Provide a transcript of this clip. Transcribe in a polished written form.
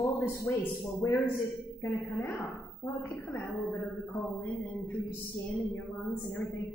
All this waste, well, where is it going to come out? Well, it could come out a little bit of the colon and through your skin and your lungs and everything.